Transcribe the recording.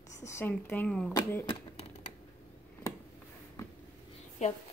It's the same thing a little bit. Yep.